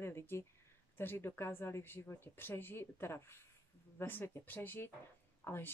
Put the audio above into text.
Lidi, kteří dokázali v životě přežít, teda ve světě přežít, ale